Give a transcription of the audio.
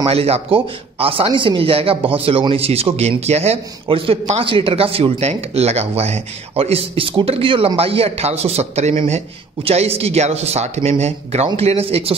Mileage आपको आसानी से मिल जाएगा। बहुत से लोगों ने इस चीज़ को गेन किया है और इस पर 5 लीटर का फ्यूल टैंक लगा हुआ है। और इस स्कूटर की जो लंबाई है 1870 mm है, ऊंचाई इसकी 1160 mm है, ग्राउंड क्लियरेंस एक